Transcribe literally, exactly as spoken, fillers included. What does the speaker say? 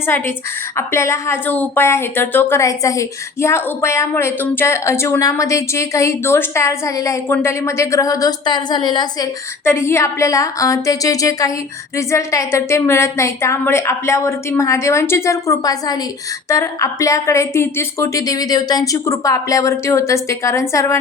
साठीच आपल्याला हा जो उपाय आहे तर तो करायचा आहे. ह्या उपायामुळे तुमच्या जीवनामध्ये जे काही दोष तयार झालेले आहे, कुंडलीमध्ये ग्रहदोष तयार झालेला असेल तरीही आपल्याला त्याचे जे काही रिझल्ट आहे तर ते मिळत नाही. त्यामुळे आपल्यावरती महादेवांची जर कृपा झाली तर आपल्याकडे तेहतीस कोटी देवी देवतांची कृपा आपल्यावरती होत असते. कारण सर्वांना.